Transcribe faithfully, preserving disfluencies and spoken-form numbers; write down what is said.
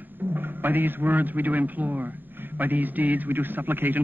By these words we do implore, by these deeds we do supplicate and